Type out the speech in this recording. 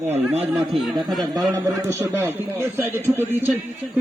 বল মাঝ মাঠে, দেখা যাক 12 নম্বর উদ্দেশ্যে বল, তিনি লেফট সাইডে ঠুকে দিয়েছেন।